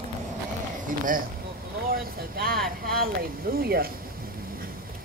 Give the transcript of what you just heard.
Amen. Well, glory to God. Hallelujah.